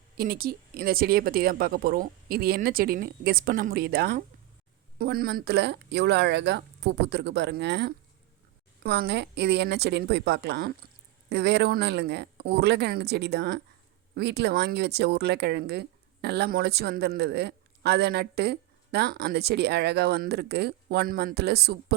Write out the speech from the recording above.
இன்றைக்கி இந்த செடியை பற்றி தான் பார்க்க போகிறோம். இது என்ன செடின்னு கெஸ் பண்ண முடியுதா? 1 மந்தில் எவ்வளோ அழகாக பூ பூத்துருக்கு பாருங்கள். வாங்க, இது என்ன செடின்னு போய் பார்க்கலாம். இது வேறு ஒன்றும் இல்லைங்க, உருளைக்கிழங்கு செடி தான். வீட்டில் வாங்கி வச்ச உருளைக்கிழங்கு நல்லா முளைச்சி வந்திருந்தது. அதை நட்டு தான் அந்த செடி அழகாக வந்திருக்கு. 1 மந்தில் சூப்பர்.